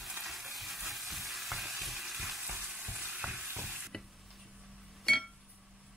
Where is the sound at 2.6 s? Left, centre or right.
Centre.